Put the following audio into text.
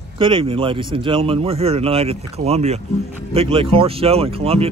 Good evening, ladies and gentlemen. We're here tonight at the Columbia Big Lick Horse Show in Columbia,